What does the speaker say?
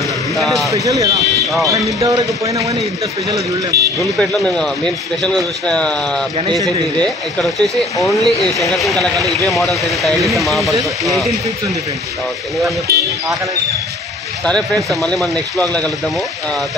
ఎందుకంటే స్పెషల్ కదా, మనం ఇంతవరకు పోయినామని ఇంత స్పెషల్ చూడలేము. ధూల్పేటలో మేము స్పెషల్గా చూసిన ప్లేస్ అయితే ఇదే. ఇక్కడ వచ్చేసి ఓన్లీ శంకర్ సింగ్ కళాకారులు ఇవే మోడల్స్ అయితే తయారు చేస్తే మహాభారతం. 18 ఫీట్స్ ఉంది ఫ్రెండ్స్. ఓకే, నువ్వేం చెప్తావు? ఆకలి. సరే ఫ్రెండ్స్, మళ్ళీ మనం నెక్స్ట్ బ్లాగ్లో కలుద్దాము.